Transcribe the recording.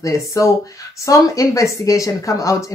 This. So some investigation come out.